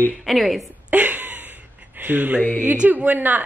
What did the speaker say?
Anyways. Too late. YouTube would not